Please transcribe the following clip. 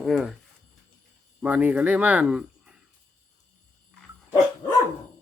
เออ มานี่ก็เลยมา